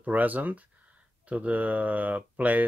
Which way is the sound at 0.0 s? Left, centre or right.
Right.